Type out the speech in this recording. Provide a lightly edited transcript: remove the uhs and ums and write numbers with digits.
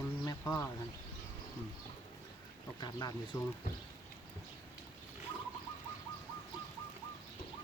แม่พ่อกัน เอาการบ้านไปส่ง